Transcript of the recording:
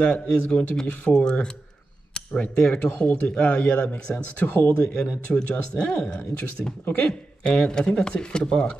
That is going to be for right there to hold it. Yeah, that makes sense. To hold it and then to adjust. Yeah, interesting. Okay. And I think that's it for the box.